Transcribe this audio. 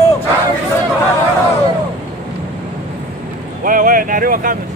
وای وای ناره وکړه.